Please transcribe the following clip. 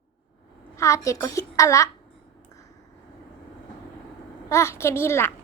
ท่าเจ็ดก็ฮิอะละ อ่ะแค่นี้ละ